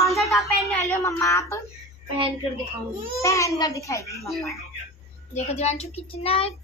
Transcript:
कौन सा टॉप पहनने वाले हो मम्मा आप? पहन कर दिखाऊंगी। पहन कर दिखाएगी मम्मा। देखो दिवांशु कितना।